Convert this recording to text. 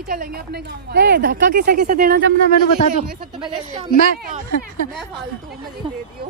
चलेंगे अपने गांव। ए धक्का किसे किसे देना जमुना मैंने बता दो। मैं फालतू मुझे दे दियो।